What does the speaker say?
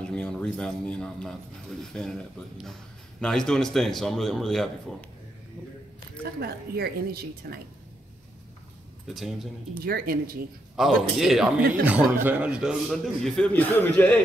Me on the rebound, and you know, I'm not really a fan of that, but you know, nah, he's doing his thing, so I'm really happy for him. Talk about your energy tonight. The team's energy? Your energy. Oh, yeah. I mean, you know what I'm saying? I just does what I do. You feel me? You feel me, Jay?